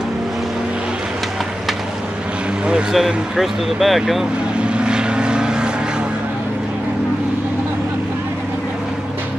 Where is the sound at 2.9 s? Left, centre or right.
Centre.